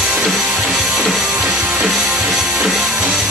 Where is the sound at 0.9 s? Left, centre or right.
Centre.